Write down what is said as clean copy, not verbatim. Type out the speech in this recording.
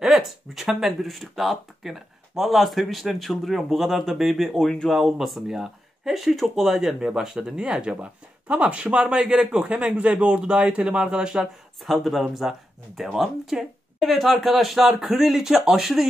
Evet, mükemmel bir üçlük daha attık gene. Vallahi sevinçten çıldırıyorum. Bu kadar da baby oyuncu olmasın ya. Her şey çok kolay gelmeye başladı. Niye acaba? Tamam, şımarmaya gerek yok. Hemen güzel bir ordu daha eğitelim arkadaşlar. Saldırılarımıza devam ki. Evet arkadaşlar, kraliçe aşırı